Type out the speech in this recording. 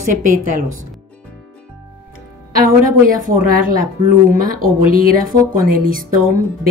Pétalos. Ahora voy a forrar la pluma o bolígrafo con el listón.